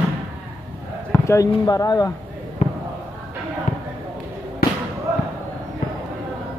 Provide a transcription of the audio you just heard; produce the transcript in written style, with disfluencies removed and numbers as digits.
ចេញបាត់ហើយបាទ។